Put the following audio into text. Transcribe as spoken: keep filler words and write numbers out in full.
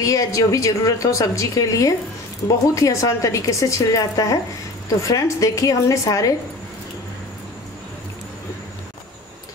लिए जो भी ज़रूरत हो सब्जी के लिए, बहुत ही आसान तरीके से छिल जाता है। तो फ्रेंड्स देखिए हमने सारे।